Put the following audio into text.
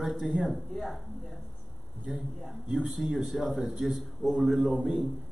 To him. Yeah. Yes. Okay? Yeah. You see yourself as just, oh, little old me.